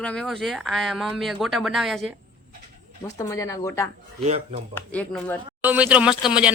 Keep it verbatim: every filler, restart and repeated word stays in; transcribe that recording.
Programme એવો છે, આ મમ્મીએ ગોટા બનાવ્યા છે, મસ્ત મજાના ગોટા. એક નંબર. એક નંબર. તો મિત્રો, મસ્ત મજાના.